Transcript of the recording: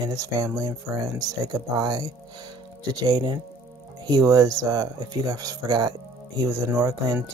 And his family and friends said goodbye to Jaydyn. He was, if you guys forgot, he was a Northland